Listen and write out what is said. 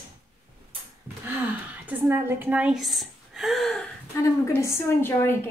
Ah, doesn't that look nice? And I'm going to so enjoy